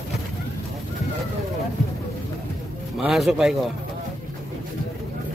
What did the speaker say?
Masuk Pak Eko.